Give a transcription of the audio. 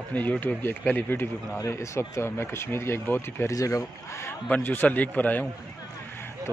अपनी यूट्यूब की एक पहली वीडियो भी बना रहे हैं। इस वक्त मैं कश्मीर की एक बहुत ही प्यारी जगह बंजूसर लेक पर आया हूँ। तो।